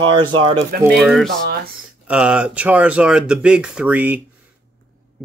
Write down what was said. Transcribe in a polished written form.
Charizard, of course. The main boss. Charizard, the big three.